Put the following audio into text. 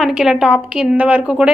మనకి ఇలా టాప్ కింద వరకు కూడా.